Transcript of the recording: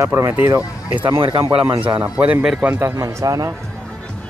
Prometido, estamos en el campo de la manzana. Pueden ver cuántas manzanas.